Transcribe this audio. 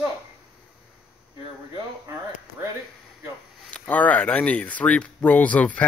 So, here we go. All right, ready, go. All right, I need 3 rolls of